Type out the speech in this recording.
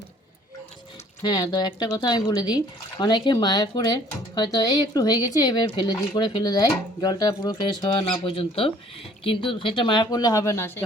হ্যাঁ, তো একটা কথা আমি বলে দিই, অনেকে মায়া করে হয়তো এই একটু হয়ে গেছে এবার ফেলে দিই করে ফেলে দেয় জলটা পুরো ফ্রেশ হওয়া না পর্যন্ত, কিন্তু সেটা মায়া করলে হবে না।